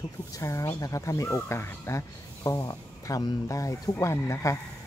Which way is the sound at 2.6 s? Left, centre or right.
Left.